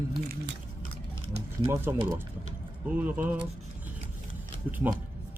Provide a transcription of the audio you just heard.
김만 싸 먹어도 맛있다. 여기다가 고추맛.